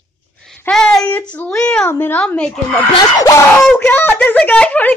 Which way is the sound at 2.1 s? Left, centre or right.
Centre.